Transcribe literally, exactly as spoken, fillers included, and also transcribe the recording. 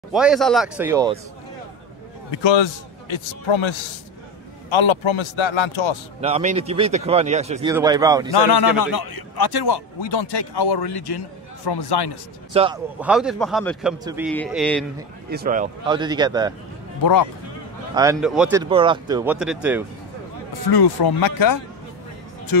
Why is Al-Aqsa yours? Because it's promised, Allah promised that land to us. No, I mean, if you read the Quran, yes, it's the other way around. No, no, no, no, no. I tell you what, we don't take our religion from a Zionist. So, how did Muhammad come to be in Israel? How did he get there? Buraq. And what did Buraq do? What did it do? Flew from Mecca to